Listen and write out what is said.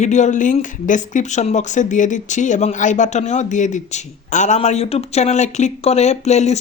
ভিডিওর link description বক্সে দিয়ে দিচ্ছি এবং আই বাটনেও দিয়ে দিচ্ছি। আর আমার ইউটিউব চ্যানেলে ক্লিক করে প্লেলিস্ট।